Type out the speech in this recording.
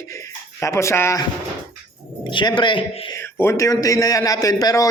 Tapos syempre, unti-unti na yan natin. Pero